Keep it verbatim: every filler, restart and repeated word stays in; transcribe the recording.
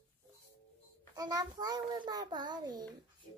And I'm playing with my Barbie.